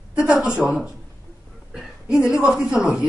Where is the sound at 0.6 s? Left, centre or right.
Centre.